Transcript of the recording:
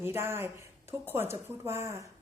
นี้ได้ ทุกคนจะพูดว่า